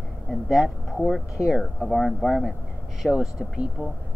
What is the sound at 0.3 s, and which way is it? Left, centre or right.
Speech, centre.